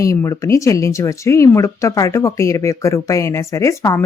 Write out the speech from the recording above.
ఈ ముడుపుని చెల్లించవచ్చు. ఈ ముడుపుతో పాటు ఒక 21 రూపాయి అయినా సరే స్వామి.